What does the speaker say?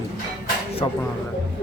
Shopper.